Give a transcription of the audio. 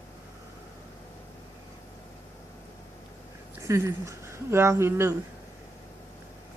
ยากนิดหนึ่ง